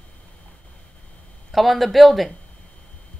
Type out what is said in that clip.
Come on the building.